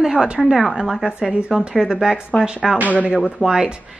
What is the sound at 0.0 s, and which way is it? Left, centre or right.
A woman's voice, centre.